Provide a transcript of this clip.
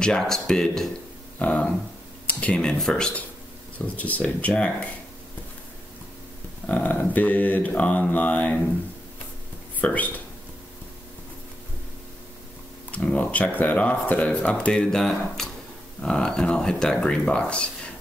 Jack's bid came in first. So let's just say Jack bid online first. And we'll check that off that I've updated that, and I'll hit that green box.